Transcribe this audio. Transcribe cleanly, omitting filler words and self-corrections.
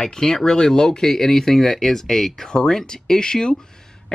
I can't really locate anything that is a current issue.